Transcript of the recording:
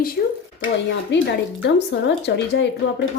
તો અહીંયા આપણી દાળ એકદમ સરસ ચડી જાય એટલું આપણે.